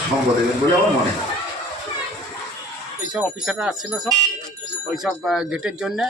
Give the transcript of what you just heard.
সঙ্গ দেবেন বলে আমার মনে হয়। এইসব অফিসাররা আসছিল সব ওইসব গেটের জন্যে।